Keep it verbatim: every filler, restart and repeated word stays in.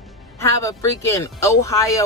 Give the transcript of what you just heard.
Have a freaking Ohio.